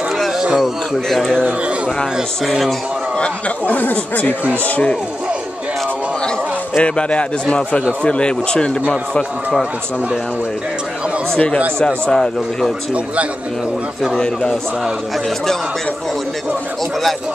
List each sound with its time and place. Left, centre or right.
1.0 s speech: centre
3.2 s speech: left
6.8 s speech: left
11.8 s speech: centre
12.9 s a man's voice: right
14.1 s speech: centre